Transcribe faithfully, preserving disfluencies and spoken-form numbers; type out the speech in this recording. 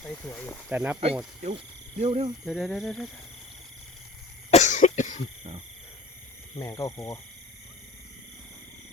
ไปสวยอยู่แต่นับหมด เดี๋ยวเดี๋ยว เดี๋ยวเดี๋ยวเดี๋ยวเดี๋ยวแม่งก็โห